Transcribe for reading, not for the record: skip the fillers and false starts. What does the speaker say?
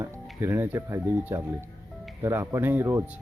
फिरण्याचे फायदे विचारले, तर आपणही रोज.